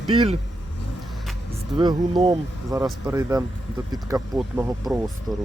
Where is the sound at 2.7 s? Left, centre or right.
Centre.